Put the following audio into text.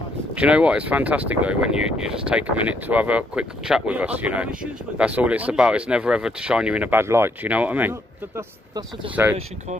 Do you know what? It's fantastic though when you just take a minute to have a quick chat with us, you know. That's all it's about. It's never ever to shine you in a bad light, do you know what I mean? No, that's a destination car.